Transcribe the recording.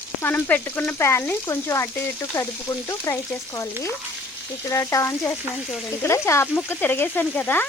మనం పెట్టుకున్న ప్యాన్ని కొంచెం అటు ఇటు కదుపుకుంటూ ఫ్రై చేసుకోవాలి. ఇక్కడ టర్న్ చేస్తున్నాను చూడండి. ఇక్కడ చేప ముక్క తిరిగేసాను కదా.